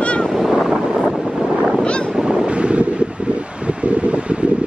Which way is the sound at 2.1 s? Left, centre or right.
Right.